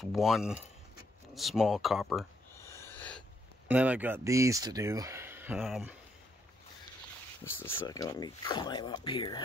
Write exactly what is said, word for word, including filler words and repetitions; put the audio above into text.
One small copper. And then I've got these to do. Um, just a second, let me climb up here.